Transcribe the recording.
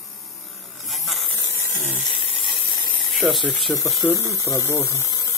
Сейчас их все посверлю и продолжим.